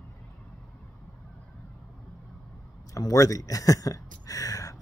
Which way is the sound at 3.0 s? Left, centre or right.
Left.